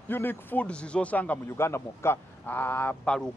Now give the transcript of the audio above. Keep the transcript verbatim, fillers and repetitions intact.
Unique foods z'osanga mu Uganda mwokka. Ah, balu.